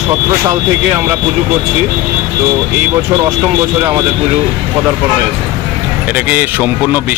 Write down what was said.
17 সাল থেকে আমরা পুজো করছি, তো এই বছর অষ্টম বছরে আমাদের পুজো পদার্পণ হয়েছে। এটা কি সম্পূর্ণ?